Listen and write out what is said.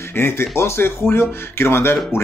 En este 11 de julio quiero mandar un